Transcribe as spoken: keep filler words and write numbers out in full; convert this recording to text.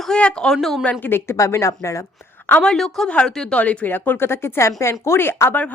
হয়ে এক অন্য উমরানকে দেখতে পাবেন আপনারা। আমার লক্ষ্য ভারতীয় দলে ফেরা, কলকাতাকে চ্যাম্পিয়ন করে আবার।